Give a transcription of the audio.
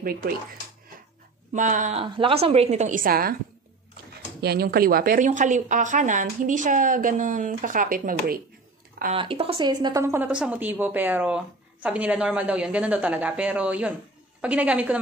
Brake, brake. Malakas ang brake nitong isa. Yan, yung kaliwa. Pero yung kanan, hindi siya ganun kakapit mag-brake. Ito kasi, natanong ko na to sa Motivo, pero sabi nila normal daw yun. Ganun daw talaga. Pero yun, pag ginagamit ko